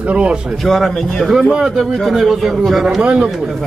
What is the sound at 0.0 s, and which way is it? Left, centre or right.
Speech, right.